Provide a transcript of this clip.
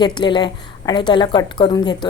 घेतलेलं आहे आणि त्याला कट करून घेतो.